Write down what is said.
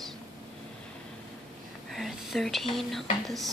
Or 13 on this.